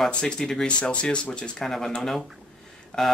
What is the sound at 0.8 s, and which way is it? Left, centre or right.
Speech, left.